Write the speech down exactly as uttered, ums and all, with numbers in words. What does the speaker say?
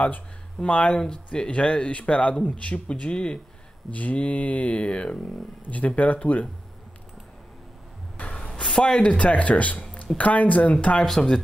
Numa área onde já é esperado um tipo de, de, de temperatura. Fire detectors. Kinds and types of.